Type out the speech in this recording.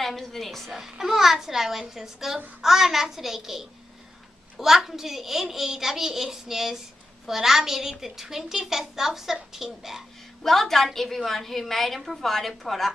Name is Vanessa. I'm all out today, went to school. I'm Matariki. Welcome to the NEWS News for Ramiri, the 25th of September. Well done everyone who made and provided products.